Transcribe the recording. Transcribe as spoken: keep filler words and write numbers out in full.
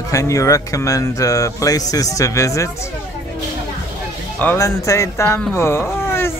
Can you recommend uh, places to visit? Ollantaytambo. Oh, it's